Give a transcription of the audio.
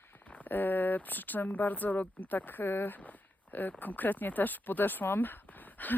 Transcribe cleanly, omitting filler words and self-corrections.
Przy czym bardzo tak konkretnie też podeszłam.